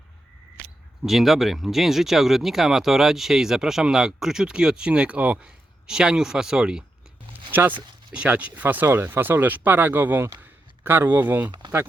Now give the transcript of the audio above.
Dzień dobry, Dzień Życia Ogrodnika Amatora. Dzisiaj zapraszam na króciutki odcinek o sianiu fasoli. Czas siać fasolę, fasolę szparagową, karłową, tak.